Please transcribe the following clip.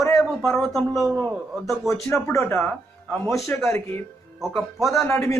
హోరేబు పర్వతంలో వద్దకు వచ్చినప్పుడట ఆ మోషే గారికి ఒక పొద నడిమి.